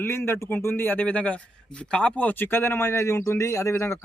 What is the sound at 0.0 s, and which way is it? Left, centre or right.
A man's voice, left.